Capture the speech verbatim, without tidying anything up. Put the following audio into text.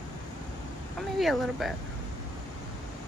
Or maybe a little bit.